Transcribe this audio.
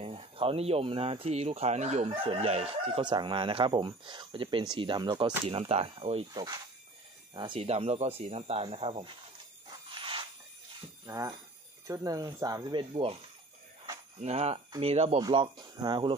เขานิยมนะที่ลูกค้านิยมส่วนใหญ่ที่เขาสั่งมานะครับผมก็จะเป็นสีดำแล้วก็สีน้ำตาลโอ้ยตก นะสีดำแล้วก็สีน้ำตาลนะครับผม นะฮะชุดหนึ่ง31บวก นะฮะมีระบบล็อกนะคุณ